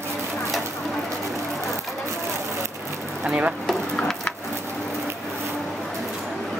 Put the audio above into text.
อันนี้ปะ?